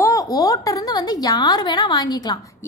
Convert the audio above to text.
ஓட்டிருந்து வந்து யார் வேணால் வாங்கிக்கலாம்.